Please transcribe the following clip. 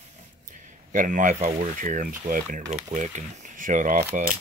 Got a knife I ordered here. I'm just going to open it real quick and show it off.